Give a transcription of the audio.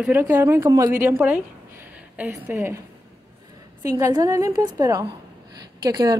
Prefiero quedarme, como dirían por ahí, sin calzones limpios, pero que quedarme.